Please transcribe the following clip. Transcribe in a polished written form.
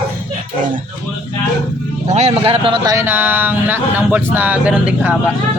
Ayan. So ngayon, maghanap naman tayo ng bolts na ganun din kahaba.